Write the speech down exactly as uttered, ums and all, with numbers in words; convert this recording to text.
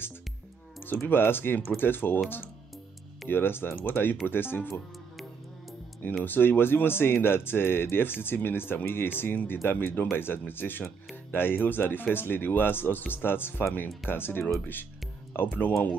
So people are asking him, protest for what? You understand? What are you protesting for? You know, so he was even saying that uh, the F C T minister, Wike, is seeing the damage done by his administration, that he hopes that the first lady who asked us to start farming can see the rubbish. I hope no one will